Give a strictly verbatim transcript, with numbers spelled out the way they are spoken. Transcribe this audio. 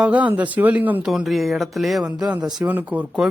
அந்த சிவலிங்கம் தோன்றிய இடத்துலயே வந்து அந்த சிவனுக்கு ஒரு கோவில்.